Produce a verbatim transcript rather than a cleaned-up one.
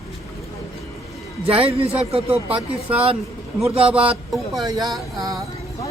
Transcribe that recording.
जाहीर निषेध करतो. पाकिस्तान मुर्दाबाद. उप या अ,